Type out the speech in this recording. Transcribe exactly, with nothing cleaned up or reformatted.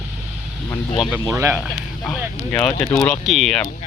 มันบวมไปหมดแล้วเอาเดี๋ยวจะดูล็อกกี้ครับ